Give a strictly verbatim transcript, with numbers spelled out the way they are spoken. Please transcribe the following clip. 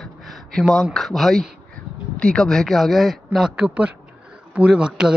हिमांक भाई टीका बह के आ गया है नाक के ऊपर, पूरे भक्त लग।